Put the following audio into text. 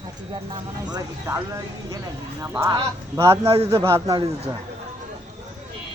ভাত না দিতে, ভাত না দিতে।